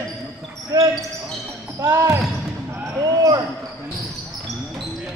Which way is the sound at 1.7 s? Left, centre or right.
Right.